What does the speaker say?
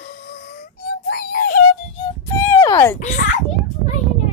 You put your hand in your pants. I didn't put my hand in.